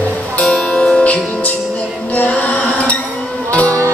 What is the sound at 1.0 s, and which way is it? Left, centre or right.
Music, left.